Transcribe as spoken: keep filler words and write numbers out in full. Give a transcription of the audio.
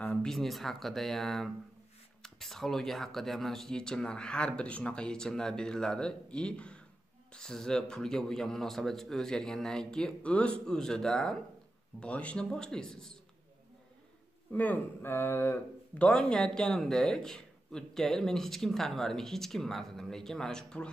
Biznes haqida ham, psixologiya haqida ham mana shu yechimlar, har biri shunaqa yechimlar beriladi и sizni pulga bo'lgan munosabatingiz o'zgargandan keyin o'z o'zidan boyishni boshlaysiz. Men e, doim aytganimdek, o'tgan yil meni hech kim tanimardi, men hech kim emas edim, lekin mana shu pul.